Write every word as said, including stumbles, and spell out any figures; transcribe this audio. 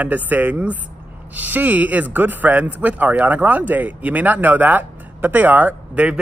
Sings. She is good friends with Ariana Grande. You may not know that, but they are. They've been